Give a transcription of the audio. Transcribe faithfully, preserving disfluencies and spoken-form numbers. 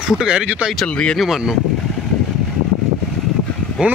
Foot गहरी जुताई चल रही है, नहीं मानो।